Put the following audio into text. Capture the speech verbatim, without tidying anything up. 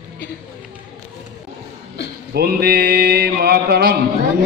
Vande Mataram.